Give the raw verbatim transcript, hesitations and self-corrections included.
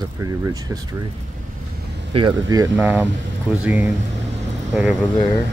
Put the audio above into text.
A pretty rich history. They got the Vietnam cuisine right over there.